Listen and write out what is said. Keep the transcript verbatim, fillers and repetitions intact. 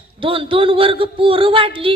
दोन दोन वर्ग पोरं वाढली.